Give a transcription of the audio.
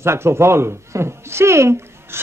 Saxofon. Sí.